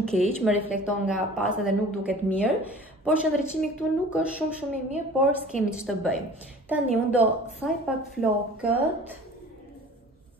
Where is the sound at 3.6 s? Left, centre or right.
Centre.